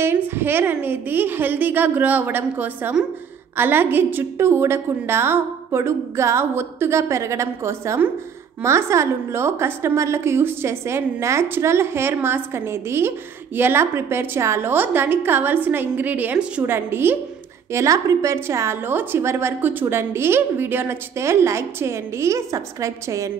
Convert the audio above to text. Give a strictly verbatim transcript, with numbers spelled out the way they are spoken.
Friends, hair అనేది హెల్తీగా grow అవ్వడం కోసం, అలాగే జుట్టు ఊడకుండా పొడుగ్గా ఒత్తుగా పెరగడం కోసం మా సాలూన్లో కస్టమర్లకు యూస్ చేసే natural hair mask అనేది ఎలా ప్రిపేర్ చేయాలో దానికి కావాల్సిన ఇంగ్రీడియంట్స్ చూడండి. ఎలా ప్రిపేర్ చేయాలో చివరి వరకు చూడండి. వీడియో నచ్చితే లైక్ చేయండి, సబ్స్క్రైబ్ చేయండి.